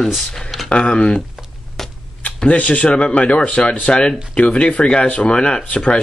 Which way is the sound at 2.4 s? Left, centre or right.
Left.